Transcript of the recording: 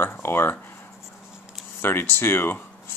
Or 32.